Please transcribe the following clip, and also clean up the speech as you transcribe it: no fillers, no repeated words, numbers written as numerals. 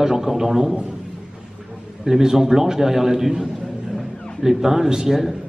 Encore dans l'ombre, les maisons blanches derrière la dune, les pins, le ciel.